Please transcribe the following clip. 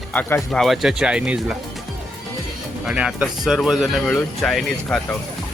आकाश भावाच्या चायनीजला. आणि आता सर्वजण मिळून चायनीज खात आहोत.